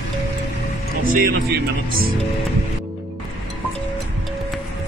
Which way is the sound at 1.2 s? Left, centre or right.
Right.